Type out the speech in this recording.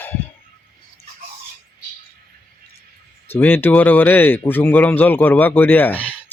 তুমি একটু পরে পরে কুসুম গরম জল করবা, করিয়া।